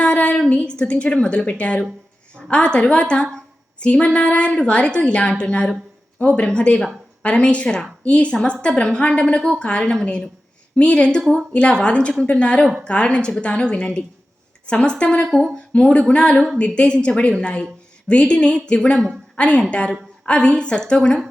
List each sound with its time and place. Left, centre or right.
0.0 s a woman's voice: left
11.2 s a woman's voice: centre
11.5 s a woman's voice: centre
16.3 s a woman's voice: centre
16.6 s a woman's voice: left